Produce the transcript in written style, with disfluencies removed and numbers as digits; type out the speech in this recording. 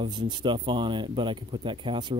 And stuff on it, but I can put that casserole.